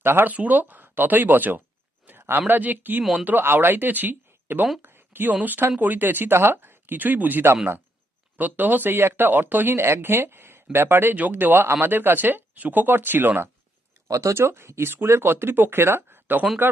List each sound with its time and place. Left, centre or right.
0.0 s speech: right
2.0 s a sound: right
2.5 s a woman's voice: right
14.1 s speech: right